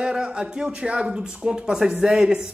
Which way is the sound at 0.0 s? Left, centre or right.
Centre.